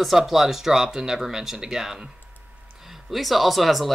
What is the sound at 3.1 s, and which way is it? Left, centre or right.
Speech, centre.